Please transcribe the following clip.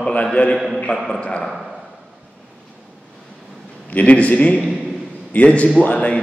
Mempelajari empat perkara. Jadi di sini yajibu.